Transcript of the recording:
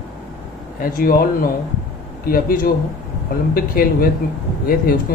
As you all know कि अभी जो ओलंपिक खेल हुए थे उसमें।